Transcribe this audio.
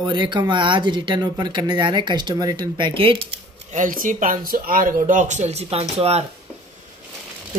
और एक हम आज रिटर्न ओपन करने जा रहे हैं, customer return package LC 500R Godox LC 500R। तो।